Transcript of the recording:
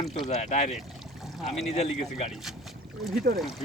তো যায় ডাইরেক্ট, আমি নিজে লিখেছি গাড়ি ভিতরে।